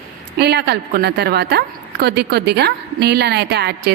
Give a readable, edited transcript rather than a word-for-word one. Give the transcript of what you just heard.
ఇలా కలుపుకున్న తర్వాత కొద్ది కొద్దిగా నీళ్ళనైతే యాడ్